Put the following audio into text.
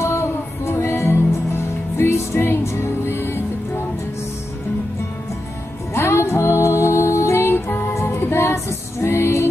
For every stranger with a promise. But I'm holding back, that's a strange.